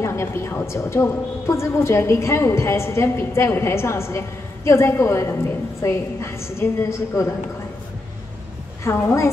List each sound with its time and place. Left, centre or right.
0.0 s a woman's voice: left
8.8 s a woman's voice: left